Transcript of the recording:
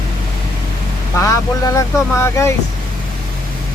Pahabol na lang to mga guys.